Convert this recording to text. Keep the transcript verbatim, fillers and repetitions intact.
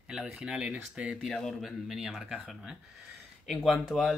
En la original, en este tirador venía marcaje o no, ¿eh? En cuanto al